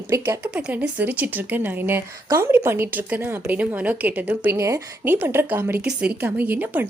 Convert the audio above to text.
இப்படி கெக்க பக்கன்னு சிரிச்சிட்டு இருக்க, நான் என்ன காமெடி பண்ணிட்டு இருக்கேனா அப்படின்னு மனோ கேட்டதும், பின்ன நீ பண்ற காமெடிக்கு சிரிக்காம என்ன பண்ற?